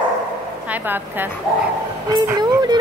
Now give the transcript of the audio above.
Hi, Babka. Hello, little.